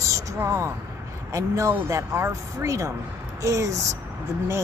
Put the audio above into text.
Strong and know that our freedom is the main.